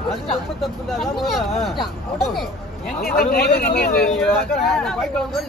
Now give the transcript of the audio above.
ரொம்ப தப்பு. உடனே.